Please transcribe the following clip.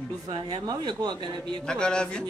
Luvaayo amawulire go wagalabyeko? Nagalabye.